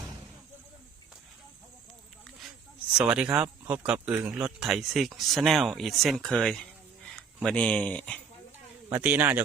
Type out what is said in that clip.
สวัสดีครับ พบกับอึ่งรถไถซิ่ง Channel อีกเช่นเคย เมื่อนี้ มาตีหน้าเจ้า